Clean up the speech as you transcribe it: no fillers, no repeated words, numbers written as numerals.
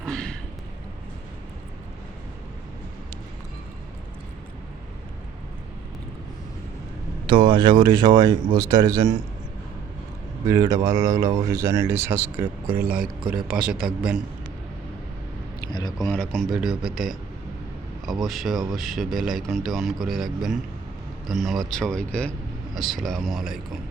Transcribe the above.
তো আশা করি সবাই বুঝতে পেরেছেন। ভিডিওটা ভালো লাগলে অবশ্যই চ্যানেলটি সাবস্ক্রাইব করে লাইক করে পাশে থাকবেন। এরকম এরকম ভিডিও পেতে অবশ্যই অবশ্যই বেল আইকনটি অন করে রাখবেন। ধন্যবাদ সবাইকে। আসসালামু আলাইকুম।